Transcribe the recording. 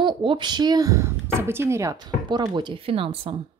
Общий событийный ряд по работе, финансам.